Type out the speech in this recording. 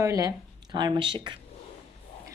Şöyle karmaşık.